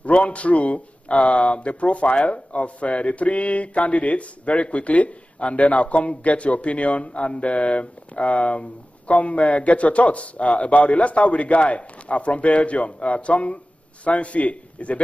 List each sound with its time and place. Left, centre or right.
0.0 s speech: left